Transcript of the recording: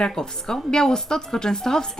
Krakowsko, Białostocko-Częstochowskiej.